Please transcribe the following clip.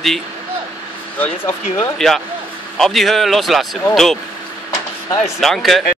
Die. So, jetzt auf die Höhe? Ja, auf die Höhe loslassen. Oh. Dope. Scheiße. Danke.